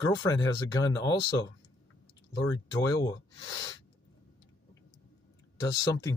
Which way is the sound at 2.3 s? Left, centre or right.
Centre.